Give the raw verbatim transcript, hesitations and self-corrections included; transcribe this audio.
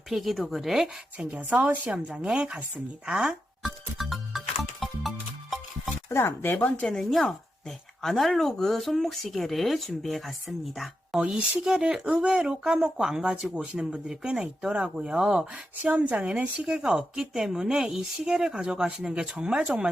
필기도구를 챙겨서 시험장에 갔습니다. 그 다음 네 번째는요. 네, 아날로그 손목시계를 준비해 갔습니다. 어, 이 시계를 의외로 까먹고 안 가지고 오시는 분들이 꽤나 있더라고요. 시험장에는 시계가 없기 때문에 이 시계를 가져가시는 게 정말 정말